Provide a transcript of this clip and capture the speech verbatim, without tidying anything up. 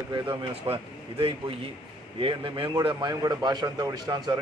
ఏదో మేము స్ప- ఇదైపోయి ఏ మేము కూడా మేము కూడా భాష అంతా కూడా ఇష్టానుసారం.